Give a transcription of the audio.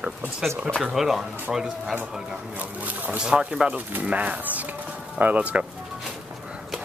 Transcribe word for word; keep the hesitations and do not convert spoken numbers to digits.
You said put your hood on. He probably doesn't have a hood. I'm the only one with a hood. I was talking about his mask. Alright, let's go.